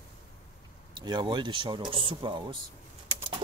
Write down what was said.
Jawohl, das schaut auch super aus.